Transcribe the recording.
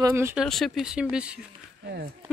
Va me chercher piscine بسيف.